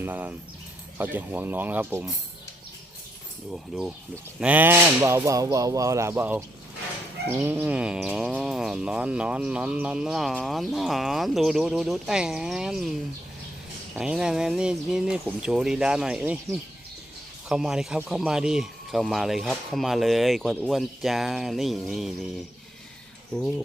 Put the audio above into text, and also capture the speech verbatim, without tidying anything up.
นั่นเขาจะห่วงน้องนะครับผม ดูดูดูแน่นเบาเบาเบาเบาล่ะเบา อืม นอนนอนนอนนอนนอนนอนดูดูดูดูแอน ไหนนี่นี่นี่นี่ผมโชว์ลีลาหน่อยนี่นี่ เข้ามาเลยครับเข้ามาดิเข้ามาเลยครับ เข้ามาเลยควันอ้วนจ้านี่นี่นี่ โอ้